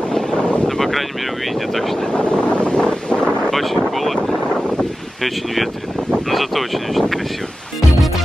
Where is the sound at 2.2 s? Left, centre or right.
Left.